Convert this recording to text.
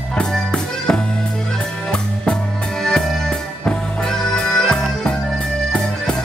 (no speech)